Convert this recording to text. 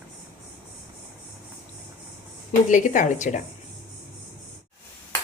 ഇതിലേക്ക് താളിച്ചിടാം.